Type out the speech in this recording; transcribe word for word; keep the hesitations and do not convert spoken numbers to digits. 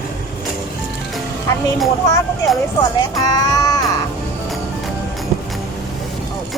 ผัดหมี่หมูทอดก๋วยเตี๋ยวลุยสวนเลยค่ะ